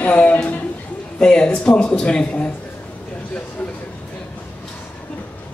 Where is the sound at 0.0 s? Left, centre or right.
Left.